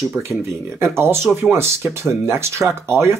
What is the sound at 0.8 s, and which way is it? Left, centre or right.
Speech, right.